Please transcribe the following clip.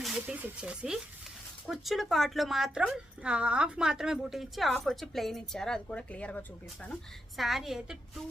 బుటీస్ ఇచ్చేసి కుచ్చుల పాటలో మాత్రం హాఫ్ మాత్రమే బూటీ ఇచ్చి హాఫ్ వచ్చి ప్లెయిన్ ఇచ్చారు. అది కూడా క్లియర్గా చూపిస్తాను. శారీ అయితే 2.